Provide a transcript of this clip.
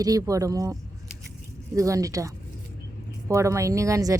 ఇరిగిపోవడము, ఇదిగోండి ఇట్లా పోవడం అవన్నీ కానీ.